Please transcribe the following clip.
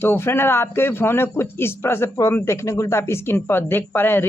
तो फ्रेंड अगर आपके फ़ोन में कुछ इस तरह से प्रॉब्लम देखने को मिलता है, आप स्क्रीन पर देख पा रहे हैं।